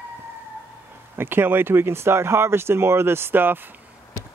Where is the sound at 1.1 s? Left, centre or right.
Right.